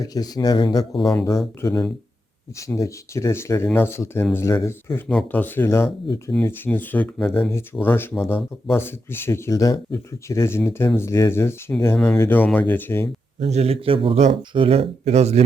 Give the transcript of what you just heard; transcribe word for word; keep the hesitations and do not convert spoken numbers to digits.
Herkesin evinde kullandığı ütünün içindeki kireçleri nasıl temizleriz? Püf noktasıyla ütünün içini sökmeden, hiç uğraşmadan çok basit bir şekilde ütü kirecini temizleyeceğiz. Şimdi hemen videoma geçeyim. Öncelikle burada şöyle biraz limon